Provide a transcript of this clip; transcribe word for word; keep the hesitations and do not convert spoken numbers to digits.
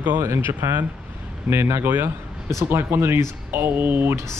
In Japan, near Nagoya. It's like one of these old